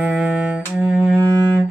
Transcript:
(no speech)